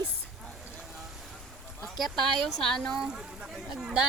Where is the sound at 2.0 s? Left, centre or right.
Centre.